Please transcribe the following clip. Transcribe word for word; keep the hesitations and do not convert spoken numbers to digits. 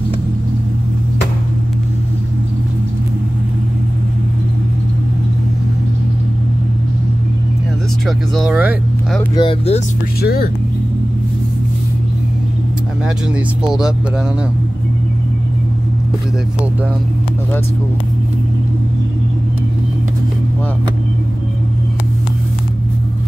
Yeah, this truck is all right. I would drive this for sure. I imagine these fold up, but I don't know. Do they fold down? Oh, that's cool. Wow.